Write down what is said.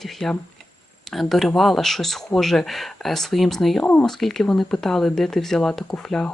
Я дарувала щось схоже своїм знайомим, оскільки вони питали, де ти взяла таку флягу.